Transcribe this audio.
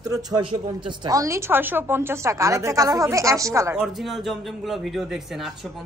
650 টাকা। অনলি 650 টাকা। আরেকটা কালার হবে ash colour. Original জমজম গুলো ভিডিও দেখছেন 850।